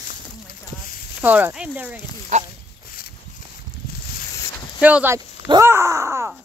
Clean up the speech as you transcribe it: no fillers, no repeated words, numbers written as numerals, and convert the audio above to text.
Oh my gosh. Hold on. I am never gonna get these done. He was like, ah!